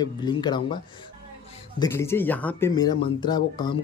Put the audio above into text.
Blink कराऊंगा। देख लीजिए यहाँ पे मेरा मंत्रा वो काम।